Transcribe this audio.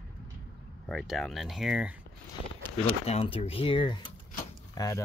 Right down in here. We look down through here at